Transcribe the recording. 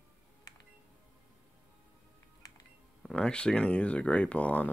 I'm actually going to use a Great Ball on